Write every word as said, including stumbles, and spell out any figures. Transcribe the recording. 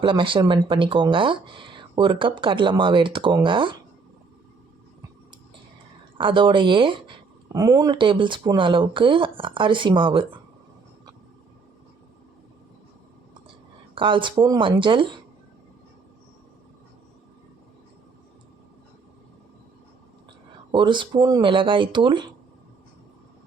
Measurement பண்ணிக்கோங்க. ஒரு cup கடலை மாவு எடுத்துக்கோங்க. அதோடையே மூணு டேபிள் ஸ்பூன் அளவுக்கு அரிசி மாவு, கால் ஸ்பூன் மஞ்சள், ஒரு ஸ்பூன் மிளகாய்த்தூள்.